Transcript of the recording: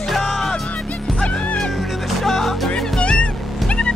Shark! And the moon and the shark!